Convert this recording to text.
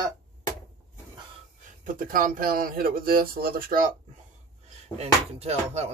Put the compound on, hit it with this leather strop, and you can tell that one.